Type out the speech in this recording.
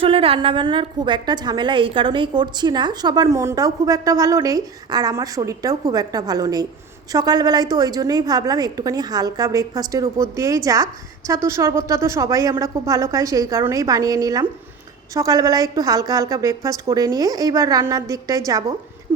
আসলে রান্নাবান্নার খুব একটা ঝামেলা এই কারণেই করছি না, সবার মনটাও খুব একটা ভালো নেই আর আমার শরীরটাও খুব একটা ভালো নেই। সকালবেলায় তো ওই জন্যই ভাবলাম একটুখানি হালকা ব্রেকফাস্টের উপর দিয়েই যাক। ছাতুর শরবতটা তো সবাই আমরা খুব ভালো খাই, সেই কারণেই বানিয়ে নিলাম। সকালবেলায় একটু হালকা হালকা ব্রেকফাস্ট করে নিয়ে এইবার রান্নার দিকটায় যাব।